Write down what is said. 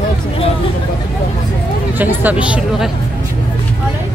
اینجا حسابی شلوغه.